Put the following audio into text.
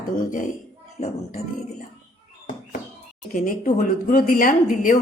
অনুযায়ী লবণটা দিয়ে দিলাম। এখানে একটু হলুদ গুঁড়ো দিলাম, দিলেও।